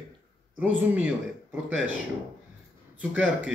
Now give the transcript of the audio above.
Розуміли про те, що цукерки.